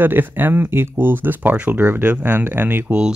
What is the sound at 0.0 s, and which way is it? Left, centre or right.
Speech, right.